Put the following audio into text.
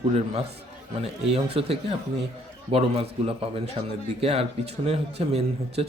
পুকুরের মাছ, মানে এই অংশ থেকে আপনি বড় মাছগুলো পাবেন সামনের দিকে, আর পিছনে হচ্ছে মেন হচ্ছে।